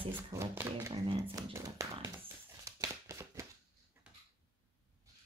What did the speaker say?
Collective Romance Angel Advice.